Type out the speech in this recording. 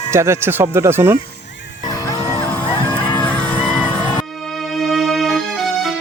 চেঁচাচ্ছে শব্দটা শুনুন।